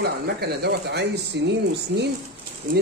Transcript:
على المكنه دوت عايز سنين وسنين ان.